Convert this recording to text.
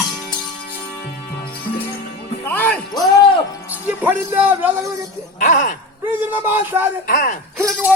இப்படி இந்த வேலைகளுக்கு. ஆ. சார்.